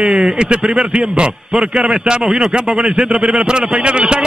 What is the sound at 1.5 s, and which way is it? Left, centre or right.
A man's voice, right.